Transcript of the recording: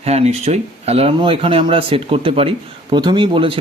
হ্যাঁ, নিশ্চয়ই অ্যালার্মও এখানে আমরা সেট করতে পারি। প্রথমেই বলেছিলাম।